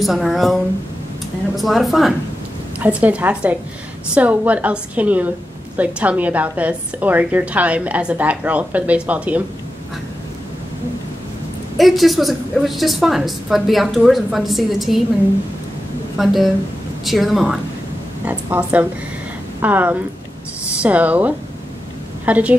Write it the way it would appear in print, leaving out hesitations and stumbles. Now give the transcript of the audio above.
On our own, and it was a lot of fun. That's fantastic. So what else can you tell me about this or your time as a Batgirl for the baseball team? It was just fun. It was fun to be outdoors and fun to see the team and fun to cheer them on. That's awesome. So how did you